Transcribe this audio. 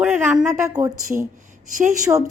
করে রান্নাটা করছি। সেই সবজি।